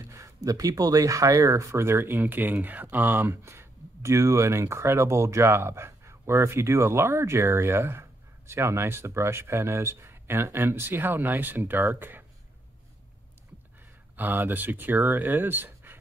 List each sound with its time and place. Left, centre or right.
0.0 s a sound: right
0.4 s speech: right
14.1 s speech: right